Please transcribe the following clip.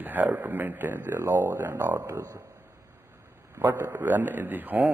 Have to maintain the laws and orders. But when in the home,